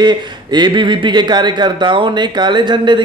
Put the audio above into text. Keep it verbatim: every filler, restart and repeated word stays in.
A B V P के कार्यकर्ताओं ने काले झंडे।